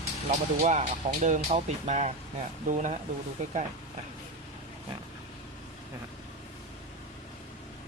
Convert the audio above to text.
เรามาดูว่าของเดิมเขาติดมาเนี่ยดูนะฮะดูใกล้ๆอ่ะ นะฮะ